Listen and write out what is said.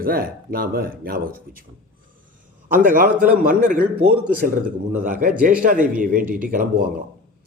நாம் ஞாபகத்துக்கு வச்சுக்கணும். அந்த காலத்தில் மன்னர்கள் போருக்கு செல்றதுக்கு முன்னதாக ஜேஷ்டாதேவியை வேண்டிட்டு கிளம்புவாங்களாம்.